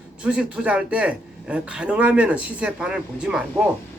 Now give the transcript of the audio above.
주식 투자할 때 가능하면 시세판을 보지 말고.